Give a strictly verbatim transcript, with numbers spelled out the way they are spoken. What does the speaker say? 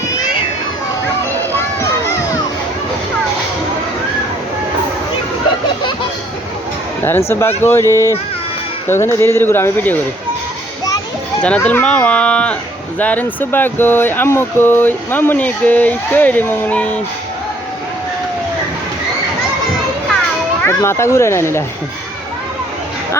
জারিন সুবা কই রে? তো ওখানে ধীরে ধীরে করে আমি ভিডিও করি। জান্নাতুল মাওয়া, জারিন সুবা কই, আম্মু কই, মামুনি কই, কই রে মামুনি? মাথা ঘুরে না নিলা।